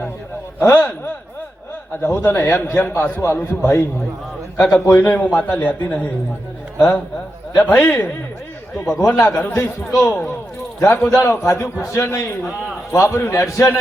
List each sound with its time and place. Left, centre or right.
0.7 s a man's voice: left
3.2 s a man's voice: left
4.9 s a man's voice: left